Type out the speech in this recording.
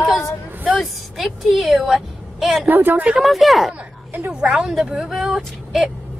Because those stick to you and No, don't take them off yet. And around the boo-boo, it.